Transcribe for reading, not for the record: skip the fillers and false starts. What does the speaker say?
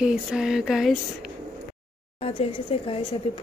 कैसा है गाइस? आप देख सकते हैं गाइस, अभी।